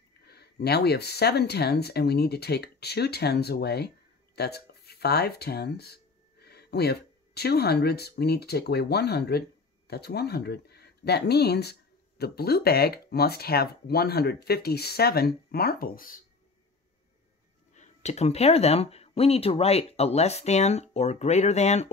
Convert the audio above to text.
Now we have 7 tens, and we need to take 2 tens away. That's 5 tens. And we have 2 hundreds. We need to take away 100. That's 100. That means the blue bag must have 157 marbles. To compare them, we need to write a less than or greater than.